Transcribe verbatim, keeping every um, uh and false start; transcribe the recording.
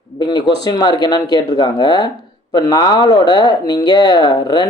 இப்போ இங்கே question mark என்னன்னு கேட்டிருக்காங்க. இப்போ நாலோட நீங்கள் ரெண்டு.